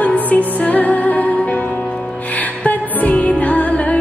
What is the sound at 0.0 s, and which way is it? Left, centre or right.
Music, left.